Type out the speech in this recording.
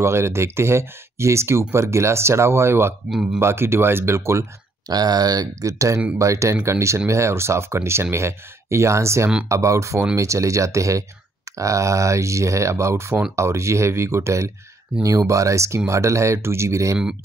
वगैरह देखते हैं। ये इसके ऊपर गिलास चढ़ा हुआ है, बाकी डिवाइस बिल्कुल 10 बाई 10 कंडीशन में है और साफ़ कंडीशन में है। यहाँ से हम अबाउट फ़ोन में चले जाते हैं। ये है अबाउट फ़ोन और ये है वीगोटेल न्यू 12 इसकी मॉडल है, 2 GB RAM।